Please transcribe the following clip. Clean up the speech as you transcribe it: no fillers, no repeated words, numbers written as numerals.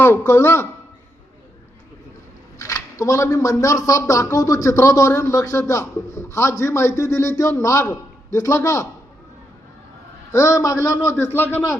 कळलं तुम्हाला? मी मन्यार साप दाखवतो चित्राद्वारे, लक्ष द्या. हा जी माहिती दिली तो नाग दिसला का? ए मागल्यानो, दिसला का नाग?